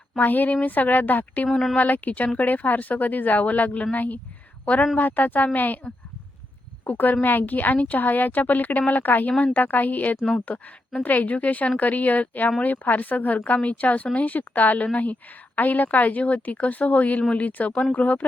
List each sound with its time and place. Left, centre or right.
0.2 s a woman's voice: left
6.8 s speech: left